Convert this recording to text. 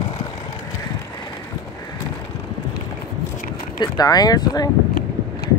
Is it dying or something?